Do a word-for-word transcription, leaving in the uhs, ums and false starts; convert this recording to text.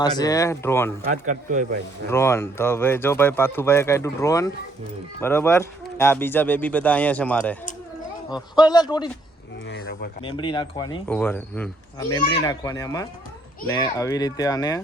આ છે ડ્રોન. હાથ કાઢતો હોય ભાઈ. ડ્રોન તો હવે જો ભાઈ, પાથુભાઈએ કાઢ્યું ડ્રોન, બરોબર. આ બીજા બેબી બધા અહીંયા છે મારે. ઓ, એટલે તોડી. મેમરી નાખવાની. ઉભો રે. હમ. આ મેમરી નાખવાની આમાં ને આવી રીતે આને.